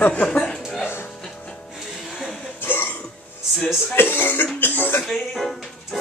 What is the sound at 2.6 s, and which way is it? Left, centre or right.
Hiccup, left.